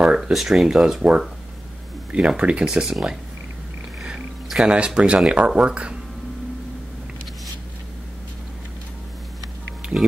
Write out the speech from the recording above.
The stream does work, you know, pretty consistently. It's kind of nice, brings on the artwork. You can